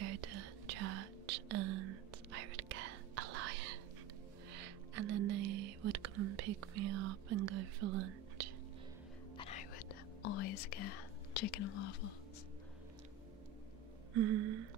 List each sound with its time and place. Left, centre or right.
0.0 s whispering: right
9.4 s whispering: left
14.1 s a sound: right